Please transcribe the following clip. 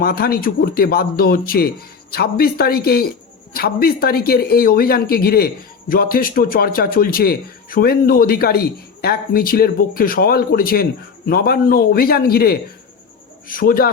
মাথা নিচু করতে বাধ্য হচ্ছে। 26 তারিখের এই অভিযানকে ঘিরে যথেষ্ট চর্চা চলছে। শুভেন্দু অধিকারী এক মিছিলের পক্ষে সওয়াল করেছেন। নবান্ন অভিযান ঘিরে সোজা।